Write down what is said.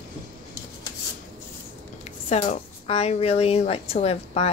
So I really like to live by